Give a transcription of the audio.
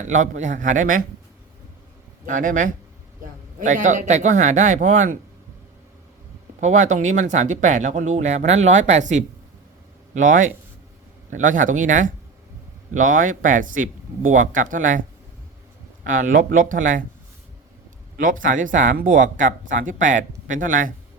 เราหาได้ไหมหาได้ไหม ยัง แต่ก็หาได้เพราะว่าตรงนี้มัน38เราก็รู้แล้ว เพราะฉะนั้น180ร้อยเราหาตรงนี้นะ180บวกกับเท่าไหร่ลบเท่าไหร่ลบ33บวกกับ38เป็นเท่าไหร่